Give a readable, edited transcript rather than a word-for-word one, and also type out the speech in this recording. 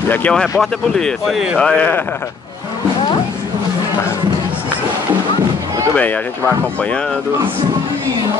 E aqui é o repórter polícia. Ah, é. Muito bem, a gente vai acompanhando.